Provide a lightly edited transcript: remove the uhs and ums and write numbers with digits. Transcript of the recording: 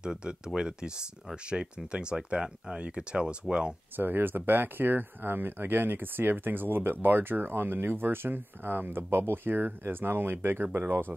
The way that these are shaped and things like that, you could tell as well. So here's the back here. Again, you can see everything's a little bit larger on the new version. The bubble here is not only bigger, but it also